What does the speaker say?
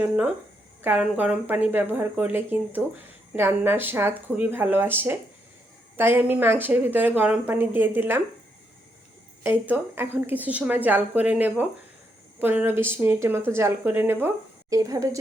জন্য, কারণ গরম পানি ব্যবহার করলে কিন্তু রান্নার স্বাদ খুবই ভালো আসে। তাই আমি মাংসের ভিতরে গরম পানি দিয়ে দিলাম। এই তো এখন কিছু সময় জাল করে নেব, 15-20 মিনিটের মতো জাল করে নেব। এভাবে।